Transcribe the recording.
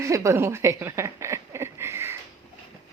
เบิ่งบ่ได้มา